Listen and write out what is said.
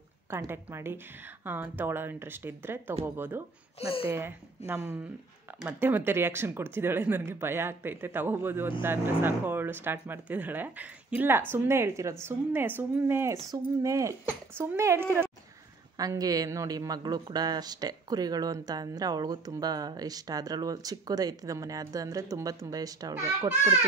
Contact ಮಾಡಿ ತೊಗೊಳ್ಳೋ interest ಇದ್ದರೆ ತೊಗೋಬೋದು. ಮತ್ತು ನಮ್ಮ ಮತ್ತೆ ಮತ್ತೆ ರಿಯಾಕ್ಷನ್ ಕೊಡ್ತಿದ್ದಾಳೆ, ನನಗೆ ಭಯ ಆಗ್ತೈತೆ. ತೊಗೋಬೋದು ಅಂತ ಅಂದರೆ ಸಾಕು ಅವಳು ಸ್ಟಾರ್ಟ್ ಮಾಡ್ತಿದ್ದಾಳೆ. ಇಲ್ಲ, ಸುಮ್ಮನೆ ಹೇಳ್ತಿರೋದು, ಸುಮ್ಮನೆ ಸುಮ್ಮನೆ ಸುಮ್ಮನೆ ಸುಮ್ಮನೆ ಹೇಳ್ತಿರೋದು. ಹಂಗೆ ನೋಡಿ ಮಗಳು ಕೂಡ ಅಷ್ಟೇ, ಕುರಿಗಳು ಅಂತ ಅಂದರೆ ಅವಳಿಗೂ ತುಂಬ ಇಷ್ಟ. ಅದರಲ್ಲೂ ಚಿಕ್ಕದೈತೆ ನಮ್ಮ ಮನೆ, ಅದು ಅಂದರೆ ತುಂಬ ತುಂಬ ಇಷ್ಟ ಅವಳಿಗೆ. ಕೊಟ್ಬಿಡ್ತೀನಿ.